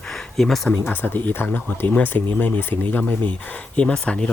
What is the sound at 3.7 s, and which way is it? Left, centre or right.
Speech, centre.